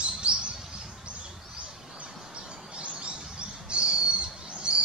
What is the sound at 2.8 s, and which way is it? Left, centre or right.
Bird, right.